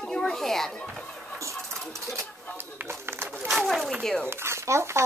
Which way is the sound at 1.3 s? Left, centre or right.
Right.